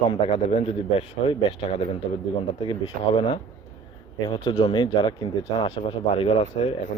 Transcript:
কম টাকা দেবেন, যদি বেশ হয় বেশ টাকা দেবেন, তবে 2 ঘন্টা থেকে বেশি হবে না। এ হচ্ছে জমি, যারা কিনতে চান আশেপাশে বাড়িঘর আছে এখন।